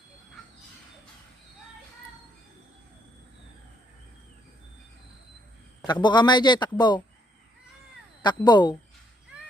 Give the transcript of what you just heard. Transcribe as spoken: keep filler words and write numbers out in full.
Takbo ka, May J, takbo. Takbo.